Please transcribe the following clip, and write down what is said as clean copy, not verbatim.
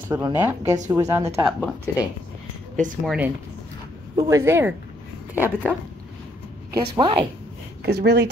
Little nap. Guess who was on the top bunk today? This morning. Who was there? Tabbitha. Guess why? Because really